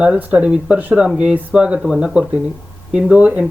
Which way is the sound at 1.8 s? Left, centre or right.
Centre.